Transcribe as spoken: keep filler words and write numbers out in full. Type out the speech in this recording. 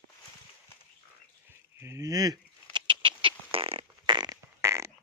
Ih.